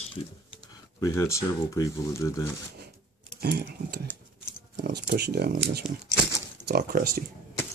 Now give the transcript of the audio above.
We had several people that did that. Yeah, what the, I was pushing down on this one. It's all crusty.